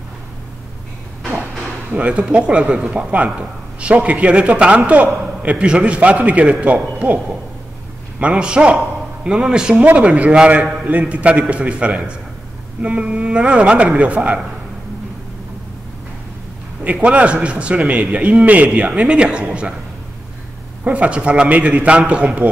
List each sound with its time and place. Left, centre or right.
2.0 s a man's voice: right
8.2 s a man's voice: centre
16.8 s a man's voice: right
20.8 s a man's voice: right